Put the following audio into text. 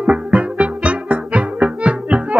Ich